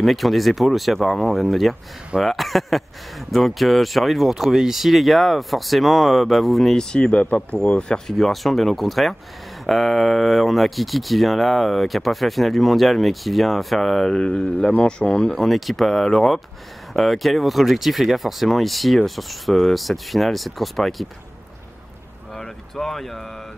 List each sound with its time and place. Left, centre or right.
0.0 s speech: centre
7.0 s speech: left
8.1 s speech: centre
22.3 s a sound: centre